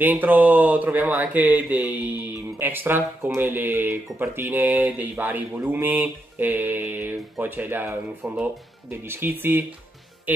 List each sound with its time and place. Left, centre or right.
0.0 s speech: right